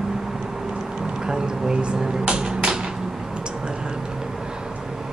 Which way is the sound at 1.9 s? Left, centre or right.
Right.